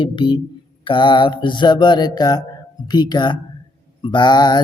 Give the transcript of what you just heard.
B, calf জবর কা, বিকা, বা।